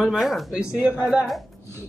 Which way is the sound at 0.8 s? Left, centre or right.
Right.